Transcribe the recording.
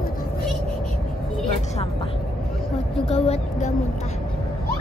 Buat sampah. Buat juga buat gak muntah.